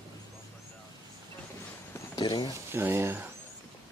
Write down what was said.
Getting it? Oh, yeah.